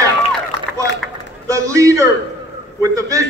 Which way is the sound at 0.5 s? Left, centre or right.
Left.